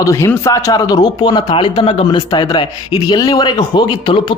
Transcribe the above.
ಅದು ಹಿಂಸಾಚಾರದ ರೂಪವನ್ನು ತಾಳಿದ್ದನ್ನ ಗಮನಿಸ್ತಾ ಇದ್ರೆ ಇದು ಎಲ್ಲಿವರೆಗೆ ಹೋಗಿ ತಲುಪುತ್ತೆ.